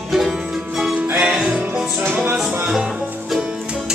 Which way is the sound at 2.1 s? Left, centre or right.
Right.